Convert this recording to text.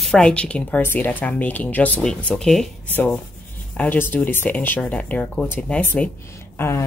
Fried chicken per se that I'm making, just wings, okay? So I'll just do this to ensure that they're coated nicely. And